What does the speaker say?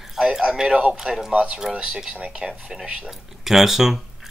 I made a whole plate of mozzarella sticks and I can't finish them. Can I have some?